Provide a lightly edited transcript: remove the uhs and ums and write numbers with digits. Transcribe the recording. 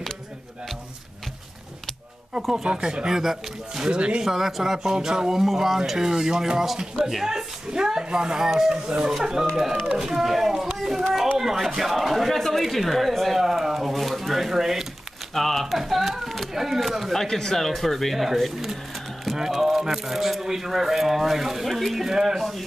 It's gonna go down. Oh, cool. So, okay, needed that. Really? So that's what I pulled. So we'll move on to, you want to go, Austin? Yeah. Yes! Move on to Austin. So, oh my god. We got the Legion rare. Overlord Great. I can settle for it being the great. All right, Matt backs. The Legion rare. All right. Yes.